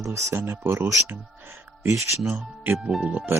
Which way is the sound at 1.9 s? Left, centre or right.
Right.